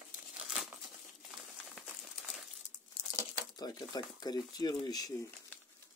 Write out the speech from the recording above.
Так, это корректирующий.